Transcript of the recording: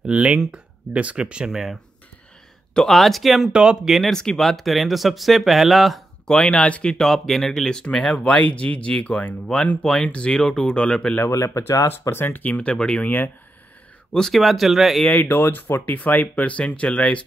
Link description में है। तो आज के हम टॉप गेनर्स की बात करें तो सबसे पहला कॉइन आज की टॉप गेनर की लिस्ट में है YGG coin, $1.02 पे लेवल है, 50% कीमतें बढ़ी हुई हैं। उसके बाद चल रहा है AI Doge, 45% चल रहा है इस।